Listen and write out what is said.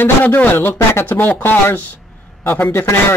And that'll do it. A look back at some old cars from different eras.